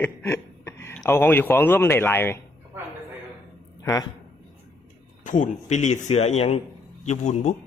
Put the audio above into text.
เอาของเจ้าของร่วมได้หลายไหม ฮะ ผุ่นไปรีดเสืออีหยังอยู่บุญบุ